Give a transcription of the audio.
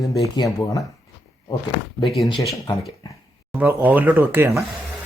ഇത് ബേക്ക് ചെയ്യാൻ പോവുകയാണ്. ഓക്കെ, ബേക്ക് ചെയ്തതിന് ശേഷം കാണിക്കാം. നമ്മൾ ഓവനിലോട്ട് വെക്കുകയാണ്.